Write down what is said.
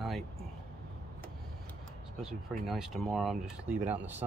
Night. It's supposed to be pretty nice tomorrow. I'm just leave it out in the sun.